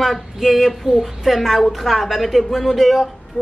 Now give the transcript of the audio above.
Genyen pou fè mari w travay, mete brenn ou deyò.